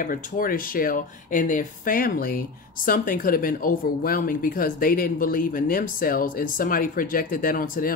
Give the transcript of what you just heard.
Tortoiseshell and their family, something could have been overwhelming because they didn't believe in themselves and somebody projected that onto them.